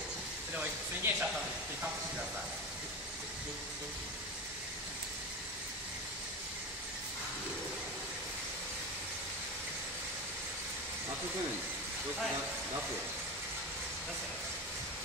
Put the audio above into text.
でも宣言しちゃったんで、ピックアップしてください。松尾君、どっち出すよ。出す。